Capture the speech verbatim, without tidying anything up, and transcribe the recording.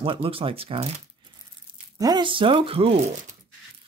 What looks like sky. That is so cool.